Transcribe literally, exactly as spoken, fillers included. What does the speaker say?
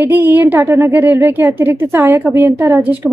A D E N Tatanagar railway के अतिरिक्त सहायक अभियंता राजेश कुमार।